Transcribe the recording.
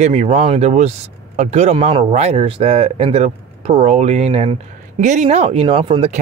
Get me wrong, there was a good amount of riders that ended up paroling and getting out, you know, from the